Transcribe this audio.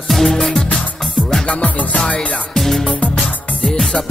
Ragamuffin style. This a